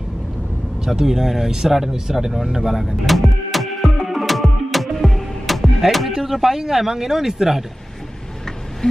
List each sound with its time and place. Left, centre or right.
0.8 s speech: centre
2.8 s music: centre
6.0 s speech: centre